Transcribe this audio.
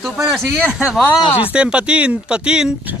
Tu per ací, bo! Així estem patint, patint.